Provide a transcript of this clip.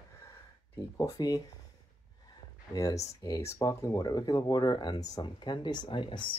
Tea, coffee. There's a sparkling water, regular water, and some candies, I assume.